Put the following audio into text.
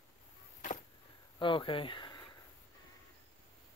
Okay.